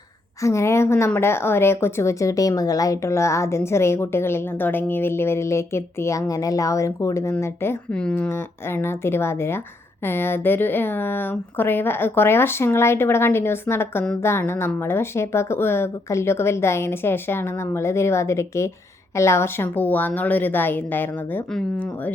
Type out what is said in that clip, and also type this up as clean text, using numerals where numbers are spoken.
അങ്ങനെ നമ്മുടെ ഓരോ കൊച്ചു കൊച്ചു ടീമുകളായിട്ടുള്ള ആദ്യം ചെറിയ കുട്ടികളിൽ നിന്ന് തുടങ്ങി വലിയവരിലേക്ക് എത്തി. അങ്ങനെ എല്ലാവരും കൂടി നിന്നിട്ട് ആണ് തിരുവാതിര. ഇതൊരു കുറേ കുറേ വർഷങ്ങളായിട്ട് ഇവിടെ കണ്ടിന്യൂസ് നടക്കുന്നതാണ്. നമ്മൾ പക്ഷേ ഇപ്പോൾ കല്ലൊക്കെ വലുതായതിന് ശേഷമാണ് നമ്മൾ തിരുവാതിരയ്ക്ക് എല്ലാ വർഷം പോകാമെന്നുള്ളൊരിതായി ഉണ്ടായിരുന്നത്.